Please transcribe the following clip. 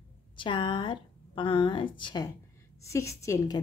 4 5 6, 6 chain कर।